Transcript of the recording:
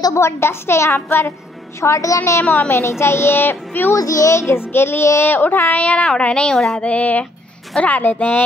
तो बहुत डस्ट है यहाँ पर। शॉटगन है हमें नहीं चाहिए। फ्यूज ये किसके लिए, उठाएं या ना उठाएं? नहीं उठाते, उठा लेते हैं।